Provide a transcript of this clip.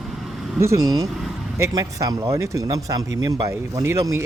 นึกถึง X Max 300 นึกถึงลำซามพรีเมียมไบค์วันนี้เรามี